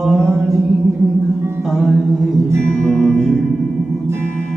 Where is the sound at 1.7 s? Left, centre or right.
Centre.